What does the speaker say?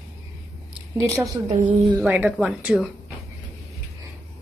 This also the like that one too.